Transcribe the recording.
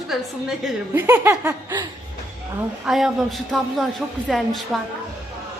Çocuklar ısınmaya gelir buraya. Ay ablam, şu tablolar çok güzelmiş bak.